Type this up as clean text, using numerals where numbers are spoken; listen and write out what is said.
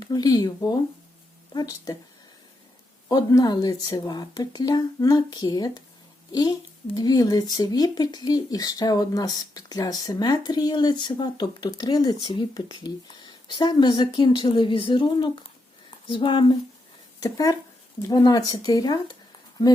Вліво, бачите, одна лицева петля, накид і дві лицеві петлі, і ще одна петля симетрії лицева, тобто три лицеві петлі. Все, ми закінчили візерунок з вами. Тепер 12 ряд. Ми